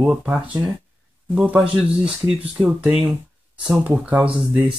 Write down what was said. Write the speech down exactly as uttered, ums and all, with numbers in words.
Boa parte, né? Boa parte dos inscritos que eu tenho são por causa desse.